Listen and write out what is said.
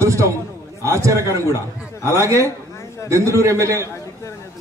అదృష్టం, ఆశ్చర్యకరం కూడా. అలాగే దెందులూరు ఎమ్మెల్యే.